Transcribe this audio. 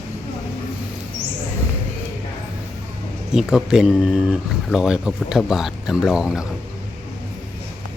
นี่ก็เป็น รอยพระพุทธบาทจำลองนะครับ